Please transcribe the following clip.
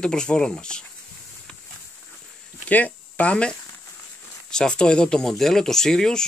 Των προσφορών μας. Και πάμε σε αυτό εδώ το μοντέλο, το Sirius.